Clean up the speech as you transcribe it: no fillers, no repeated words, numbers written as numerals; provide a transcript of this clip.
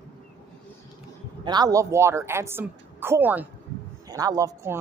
And I love water and some corn. And I love corn.